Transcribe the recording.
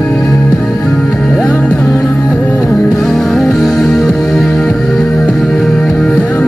I'm gonna hold on.